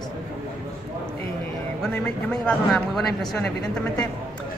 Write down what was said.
Bueno, yo me he llevado una muy buena impresión. Evidentemente,